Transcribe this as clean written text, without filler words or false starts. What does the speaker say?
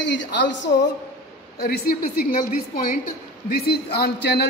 Is also received signal this point. This is on channel.